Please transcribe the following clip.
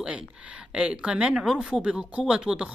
سؤال. كمان عرفوا بقوة وضخامة.